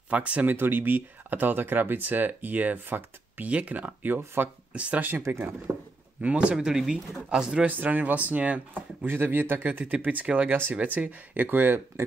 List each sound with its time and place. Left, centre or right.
0.1 s speech: right
0.5 s speech: right
5.3 s speech: right
5.7 s a sound: right
6.2 s speech: right
7.6 s speech: right
9.0 s speech: right
9.8 s speech: right